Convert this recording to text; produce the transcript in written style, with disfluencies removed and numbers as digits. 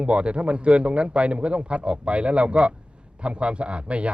บ่อแต่ถ้ามันเกินตรงนั้นไปเนี่ยมันก็ต้องพัดออกไปแล้วเราก็ทำความสะอาดไม่ยาก